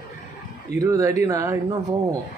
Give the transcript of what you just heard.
20 அடினா இன்னும் போவோம்.